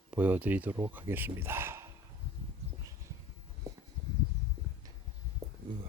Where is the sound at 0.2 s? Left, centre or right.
Centre.